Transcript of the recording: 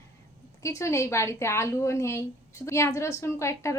কিছু নেই বাড়িতে, আলুও নেই, শুধু পেঁয়াজ রসুন কয়েকটা।